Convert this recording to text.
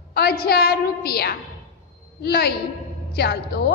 1000 રૂપિયા લઈ ચાલતો.